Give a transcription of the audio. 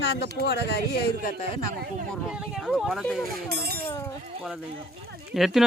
அந்த பூவடைக்காரி இருக்காத்தாவே நாங்கள் கும்பிட்றோம். அந்த குலதெய்வம் எங்கள் குலதெய்வம். எத்தனை?